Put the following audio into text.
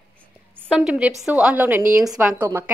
សូមជម្រាបសួរអស់លោកអ្នកនាងស្វាគមន៍មក។